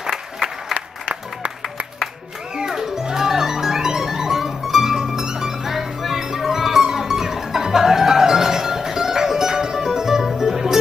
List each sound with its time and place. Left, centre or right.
0.1 s applause: centre
2.5 s music: centre